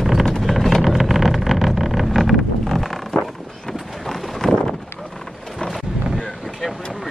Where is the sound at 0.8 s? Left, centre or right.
Centre.